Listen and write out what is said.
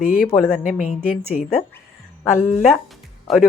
അതേപോലെ തന്നെ മെയിൻറ്റെയിൻ ചെയ്ത് നല്ല ഒരു